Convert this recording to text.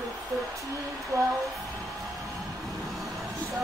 13, 12. So.